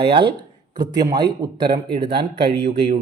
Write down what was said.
കൃത്യമായി ഉത്തരം എഴുതാൻ കഴിയുകയുള്ളൂ.